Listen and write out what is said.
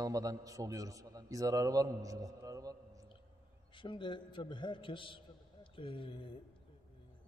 Almadan soluyoruz. Bir zararı var mı vücuda? Şimdi tabii herkes